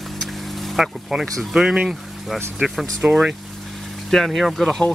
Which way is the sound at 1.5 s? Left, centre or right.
Centre.